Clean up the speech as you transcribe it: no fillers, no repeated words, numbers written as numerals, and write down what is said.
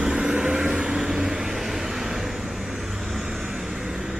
(no speech)